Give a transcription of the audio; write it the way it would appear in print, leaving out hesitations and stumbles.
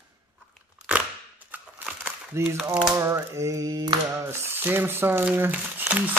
These are a Samsung T.